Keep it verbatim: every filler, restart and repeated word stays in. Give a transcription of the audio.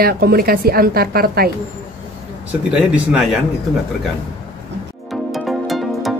Komunikasi antar partai. Setidaknya di Senayan itu nggak terganggu.